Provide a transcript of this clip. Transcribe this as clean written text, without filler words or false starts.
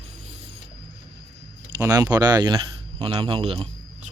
หม้อน้ำพอได้อยู่นะหม้อน้ำทองเหลือง